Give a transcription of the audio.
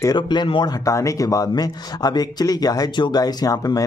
aeroplane mode हटाने के बाद में अब एक्चुअली क्या है, जो गाइस यहाँ पे मैंने